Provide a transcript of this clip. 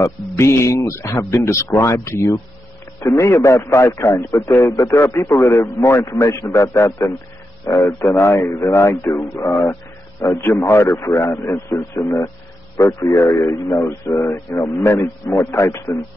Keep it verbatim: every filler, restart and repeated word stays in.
Beings have been described to you? To me, about five kinds, but there, but there are people that have more information about that than uh, than I than I do. Uh, uh, Jim Harter, for instance, in the Berkeley area, he knows uh, you know many more types than.